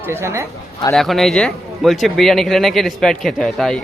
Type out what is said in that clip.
স্টেশনে। আর এখন এই যে বলছে বিরিয়ানি খেলে নাকি স্প্রাইট খেতে হয়, তাই।